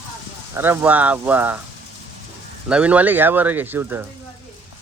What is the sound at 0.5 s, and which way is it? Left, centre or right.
Speech, centre.